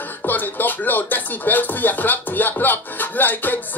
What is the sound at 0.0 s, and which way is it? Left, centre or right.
Speech, left.